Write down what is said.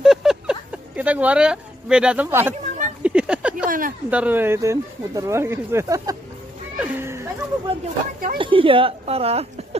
Kita keluarnya beda tempat. Gimana? Ntar itu muter lagi gitu. Mereka belum jauh banget, coy. Iya, parah.